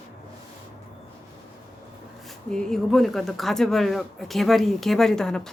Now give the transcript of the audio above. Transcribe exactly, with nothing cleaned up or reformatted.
이, 이거 보니까 또 가재발 개발이 개발이도 하나.